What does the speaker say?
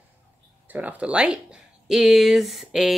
Turn off the light. Is a